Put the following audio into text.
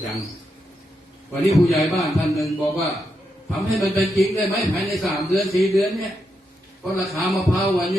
ยัง วันนี้ผู้ใหญ่บ้านท่านหนึ่งบอกว่าทำให้มันเป็นจริงได้ไหมภายใน3 เดือน4 เดือนเนี่ย เพราะราคามะพร้าววันนี้